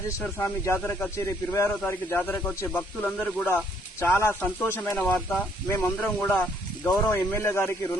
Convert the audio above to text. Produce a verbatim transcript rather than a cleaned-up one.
రాజేశ్వర స్వామి జాతరకు వచ్చే రేపు ఇరవై ఆరో తారీఖు జాతరకు వచ్చే భక్తులందరూ కూడా చాలా సంతోషమైన వార్త. మేమందరం కూడా గౌరవ ఎమ్మెల్యే గారికి రుణ.